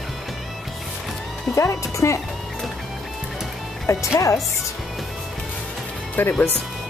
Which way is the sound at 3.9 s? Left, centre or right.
Left.